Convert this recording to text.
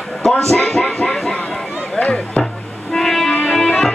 कौन सी?